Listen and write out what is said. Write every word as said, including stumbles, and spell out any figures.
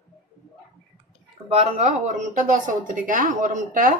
பாருங்க, ஒரு முட்டை தோசை ஊற்றிருக்கேன். ஒரு முட்டை.